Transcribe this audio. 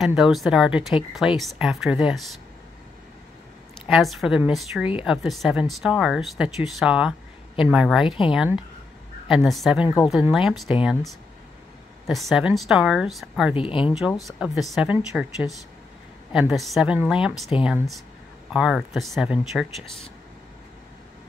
And those that are to take place after this. As for the mystery of the seven stars that you saw in my right hand and the seven golden lampstands, the seven stars are the angels of the seven churches, and the seven lampstands are the seven churches.